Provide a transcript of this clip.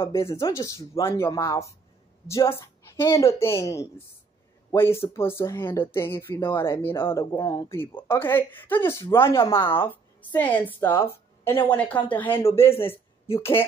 Business. Don't just run your mouth. Just handle things where you're supposed to handle things, if you know what I mean, all the grown people. Okay? Don't just run your mouth saying stuff, and then when it comes to handle business, you can't.